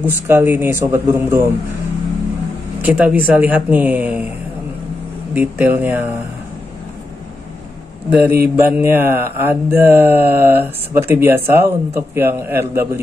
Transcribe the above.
Bagus sekali nih Sobat Burung Brom. Kita bisa lihat nih detailnya. Dari bannya ada seperti biasa untuk yang RW.